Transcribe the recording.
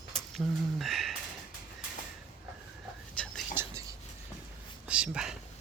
천둥이 천둥이 신발.